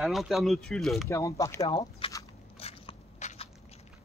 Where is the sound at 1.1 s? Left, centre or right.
Centre.